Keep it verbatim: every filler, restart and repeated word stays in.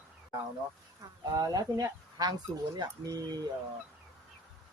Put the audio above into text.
เอาเนาะ เอ่อแล้วทีเนี้ยทางศูนย์เนี่ยมีเอ่อ